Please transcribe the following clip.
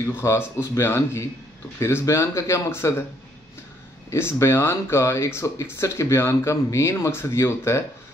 ख़ास उस बयान की, तो फिर इस बयान का क्या मकसद है? इस बयान का 161 के बयान का मेन मकसद ये होता है।